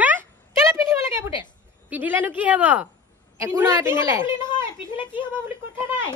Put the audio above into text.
হা, কেলে পিন্ধিব লাগে এইবোৰ ড্ৰেছ? পিন্ধিলেনো কি হ'ব? একো নহয় পিন্ধিলে। নহয়, পিন্ধিলে কি হ'ব বুলি কথা নাই।